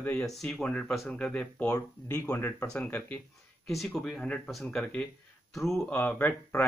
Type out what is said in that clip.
दे या सी को 100% कर दे, पोर्ट डी को 100% करके, किसी को भी 100% करके थ्रू वेट।